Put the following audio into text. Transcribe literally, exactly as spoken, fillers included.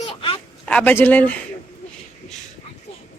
આ બાજુ લઈ લે.